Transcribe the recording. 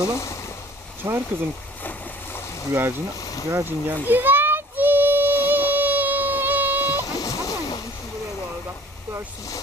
Çağır kızım güvercini. Güvercin geldi. Güvercin. Buraya doğru bak. Görsün.